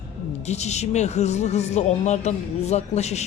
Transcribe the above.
Geçişimi hızlı hızlı onlardan uzaklaşışımı.